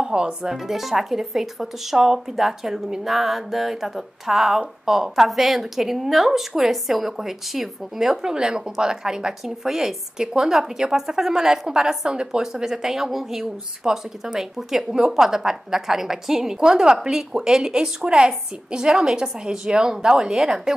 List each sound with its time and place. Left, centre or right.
0.0 s speech: right
0.5 s speech: centre